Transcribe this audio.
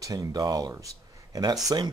$15. And that same